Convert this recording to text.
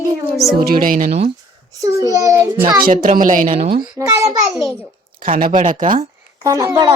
సూర్యుడైనను నక్షత్రములైనను కనబడలేదు. కనబడక. కనబడ.